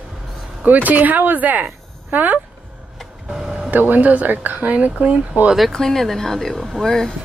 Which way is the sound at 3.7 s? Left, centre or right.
Right.